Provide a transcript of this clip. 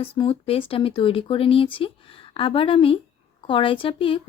Smooth paste আমি তৈরি করে নিয়েছি। আবার আমি কড়াই চাপিয়ে।